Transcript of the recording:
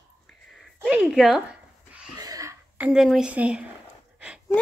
There you go. And then we say,